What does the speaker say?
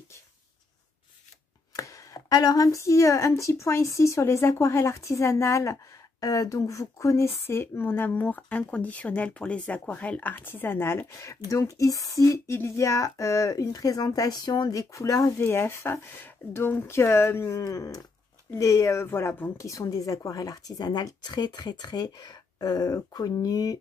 Alors, un petit point ici sur les aquarelles artisanales. Donc, vous connaissez mon amour inconditionnel pour les aquarelles artisanales. Donc, ici, il y a une présentation des couleurs VF. Donc, voilà, bon, qui sont des aquarelles artisanales très, très, très connues.